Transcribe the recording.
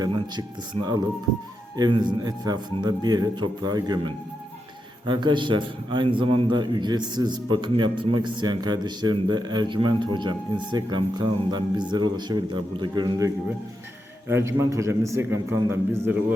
Çıktısını alıp evinizin etrafında bir yere toprağa gömün. Arkadaşlar, aynı zamanda ücretsiz bakım yaptırmak isteyen kardeşlerim de Ercüment Hocam Instagram kanalından bizlere ulaşabilirler. Burada göründüğü gibi Ercüment Hocam Instagram kanalından bizlere